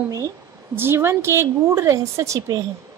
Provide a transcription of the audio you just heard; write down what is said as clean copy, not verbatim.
में जीवन के गूढ़ रहस्य छिपे हैं।